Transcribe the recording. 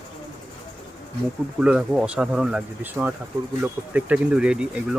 মুকুটগুলো দেখো অসাধারণ লাগছে। বিশ্বকর্মা ঠাকুরগুলো প্রত্যেকটা কিন্তু রেডি। এগুলো।